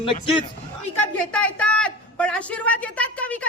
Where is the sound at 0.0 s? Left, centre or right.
Left.